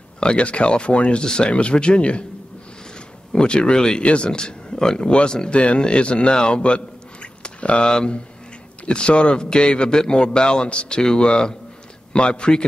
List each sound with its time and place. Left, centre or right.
0.2 s a man's voice: left
1.2 s speech: left
1.5 s a man's voice: left
3.3 s a man's voice: left
4.0 s a man's voice: left
4.3 s a man's voice: left
5.5 s a man's voice: left
6.3 s a sound: left
7.8 s a man's voice: left